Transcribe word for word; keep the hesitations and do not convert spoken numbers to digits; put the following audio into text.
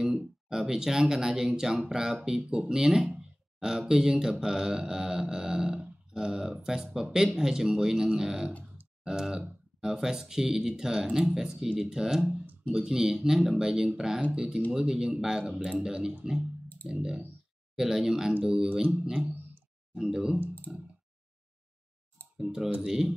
ភាគច្រើនកាលណាយើងចង់ប្រើពីរគប់នេះណា គឺយើងត្រូវប្រើ Face Puppet ហើយជាមួយនឹង Face Key Editor ណា Face Key Editor មួយគ្នាណា។ ដើម្បីយើងប្រើ គឺទីមួយគឺយើងបើក Blender នេះណា Blender ពេលឥឡូវខ្ញុំ undo វាវិញណា undo control Z។